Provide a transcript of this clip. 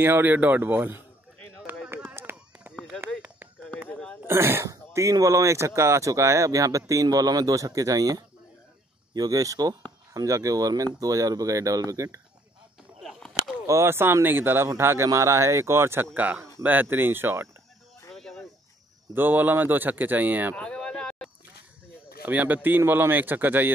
और ये dot ball. 3 बॉलों में एक छक्का आ चुका है। अब यहाँ पे 3 बॉलों में 2 छक्के चाहिए योगेश को। हमजा के ओवर में 2000 रुपये का ये डबल विकेट। और सामने की तरफ उठा के मारा है एक और छक्का, बेहतरीन शॉट। 2 बॉलों में 2 छक्के चाहिए यहाँ पे। अब यहाँ पे 3 बॉलों में एक छक्का चाहिए।